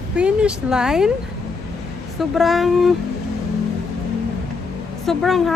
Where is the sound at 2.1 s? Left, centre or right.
Centre.